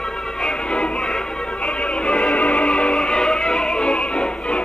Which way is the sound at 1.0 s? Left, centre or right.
Centre.